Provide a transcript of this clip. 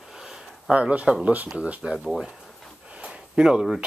All right, let's have a listen to this bad boy. You know the routine.